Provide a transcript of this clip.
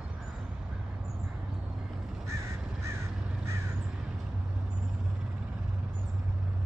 (no speech)